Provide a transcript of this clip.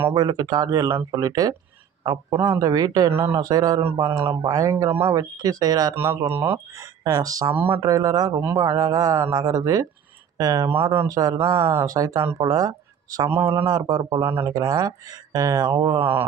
மொபைலுக்கு சார்ஜ் இல்லைன்னு சொல்லிட்டு. அப்புறம் அந்த வீட்டை என்னென்ன செய்கிறாருன்னு பாருங்களேன், பயங்கரமாக வச்சு செய்கிறாருன்னு தான் சொல்லணும். செம்ம ட்ரெய்லராக ரொம்ப அழகாக நகருது. மாதவன் சார் தான் சைத்தான் போல், செம்ம வில்லனாக இருப்பார் போலன்னு நினைக்கிறேன்.